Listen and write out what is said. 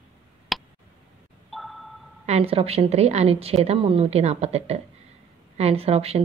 Answer option 3, അനുച്ഛേദം 348. Answer option